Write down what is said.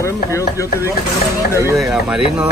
Yo te dije que Ahí de Amarino.